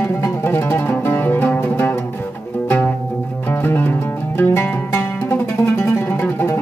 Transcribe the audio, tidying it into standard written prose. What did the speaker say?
(no speech)